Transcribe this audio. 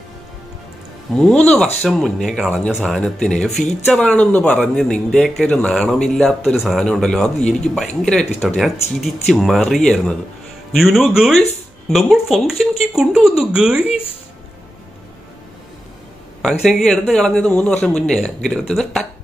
3 വർഷം മുന്നേ കളഞ്ഞ സാധനത്തിന് ഫീച്ചറാണെന്ന് പറഞ്ഞ് നിന്റെയൊക്കെ ഒരു നാണമില്ലാത്തൊരു സാധനം ഉണ്ടല്ലോ, അത് എനിക്ക് ഭയങ്കരമായിട്ട് ഇഷ്ടപ്പെട്ടു. ഞാൻ ചിരിച്ച് മറിയായിരുന്നത്. You know guys, നമ്മൾ ഫംഗ്ഷൻ കീ കൊണ്ടുവന്നു guys. Function key എടുത്ത് കളഞ്ഞത് 3 വർഷം മുന്നേ. ടക്ക്.